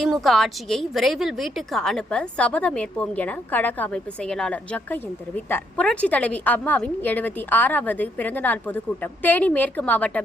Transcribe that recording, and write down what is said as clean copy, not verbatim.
திமுக ஆட்சியை விரைவில் வீட்டுக்கு அனுப்ப சபதமேற்போம் என கழக அமைப்பு செயலாளர் ஜக்கையன் தெரிவித்தார். புரட்சித் தலைவி அம்மாவின் 76வது பிறந்தநாள் பொதுக்கூட்டம் தேனி மேற்கு மாவட்டம்